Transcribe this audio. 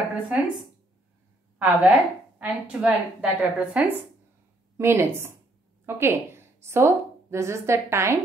Represents hour and 12 that represents minutes. Okay, so this is the time.